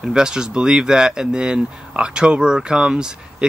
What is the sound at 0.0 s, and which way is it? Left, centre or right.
Speech, centre.